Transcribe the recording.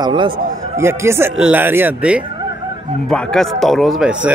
Tablas. Y aquí es el área de vacas, toros, becerros.